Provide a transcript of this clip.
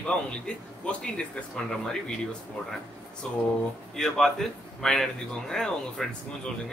உங்களுக்கு question discuss பண்ணுற மாதிரி வீடியோஸ் போடுறேன். ஸோ இதை பார்த்து பயனடைஞ்சுக்கோங்க, உங்கள் ஃப்ரெண்ட்ஸுக்கும் சொல்லுங்கள்.